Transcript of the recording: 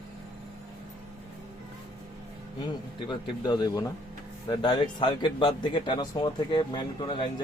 টিপ দেওয়া যাইব না, ডাইরেক্ট সার্কিট বাদ থেকে ট্রান্সফরমার থেকে ম্যাগনেটনের লাইন।